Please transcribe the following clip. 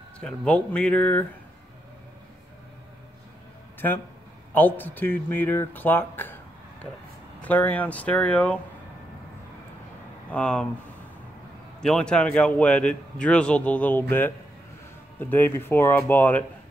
It's got a voltmeter, temp, altitude meter, clock, got a Clariion stereo. The only time it got wet, it drizzled a little bit the day before I bought it.